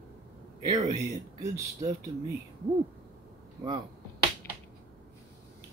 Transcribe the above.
Arrowhead, good stuff to me. Woo. Wow.